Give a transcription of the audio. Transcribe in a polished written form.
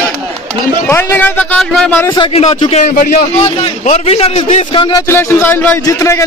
Finally guys आकाश भाई हमारे second आ चुके हैं, बढ़िया। और winner is this, congratulation Sahil भाई जीतने के।